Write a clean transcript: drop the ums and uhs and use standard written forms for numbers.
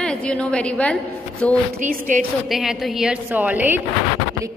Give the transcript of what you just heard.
As you know very well, तो three states होते हैं, तो here solid,